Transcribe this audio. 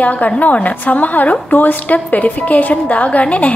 තියාගන්න ඕන. සමහරු 2 step verification දාගන්නේ නැහැ.